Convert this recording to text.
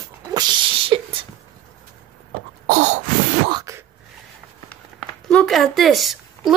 Oh, shit. Oh, fuck. Look at this.